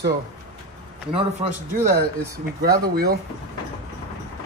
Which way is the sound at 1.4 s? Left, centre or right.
Centre.